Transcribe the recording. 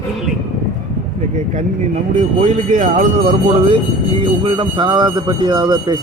இல்லை. நம்முடைய கோயிலுக்கு ஆளுநர் வரும்பொழுது நீங்கள் உங்களிடம் சனாதனத்தை பற்றி ஏதாவது பேசி.